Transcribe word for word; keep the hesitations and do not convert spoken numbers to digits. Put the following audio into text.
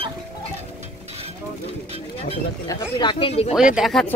ওই যে দেখাচ্ছে।